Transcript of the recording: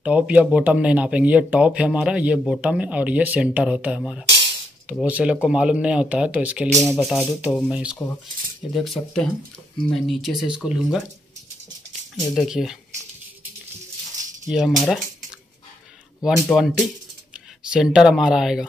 Top या bottom नहीं नापेंगे। ये टॉप है हमारा, ये बॉटम है और ये सेंटर होता है हमारा। तो बहुत से लोग को मालूम नहीं होता है, तो इसके लिए मैं बता दूं। तो मैं इसको ये देख सकते हैं, मैं नीचे से इसको लूँगा। ये देखिए, ये हमारा 120 सेंटर हमारा आएगा।